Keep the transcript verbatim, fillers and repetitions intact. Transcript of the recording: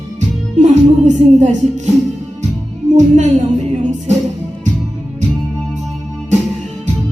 마음고생 다 시킨 못난 놈을 용서해라.